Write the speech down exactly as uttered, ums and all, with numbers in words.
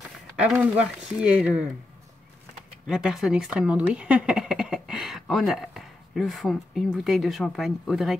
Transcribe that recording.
Avant de voir qui est le la personne extrêmement douée, on a le fond, une bouteille de champagne, Audrey.